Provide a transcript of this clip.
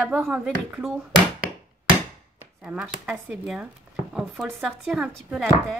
D'abord enlever les clous, ça marche assez bien. On faut le sortir un petit peu la terre.